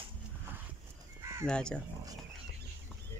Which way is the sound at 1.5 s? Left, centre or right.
Centre.